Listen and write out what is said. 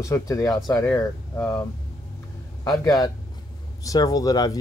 Hooked to the outside air. I've got several that I've